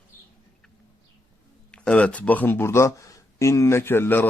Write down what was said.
Evet, bakın burada inneke.